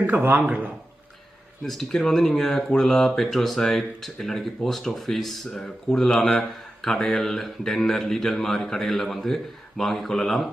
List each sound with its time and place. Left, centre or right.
0.2 s speech: right
1.6 s a man's voice: centre